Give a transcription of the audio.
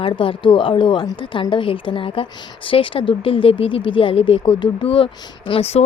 ಮಾಡಬಾರ್ದು ಅವಳು ಅಂತ ತಾಂಡವ ಹೇಳ್ತಾನೆ. ಆಗ ಶ್ರೇಷ್ಠ ದುಡ್ಡಿಲ್ಲದೆ ಬೀದಿ ಬೀದಿ ಅಲಿಬೇಕು, ದುಡ್ಡು.